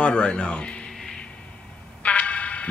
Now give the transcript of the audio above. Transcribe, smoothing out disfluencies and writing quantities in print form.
Right now.